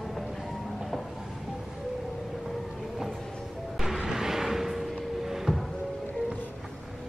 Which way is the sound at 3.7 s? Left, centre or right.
Centre.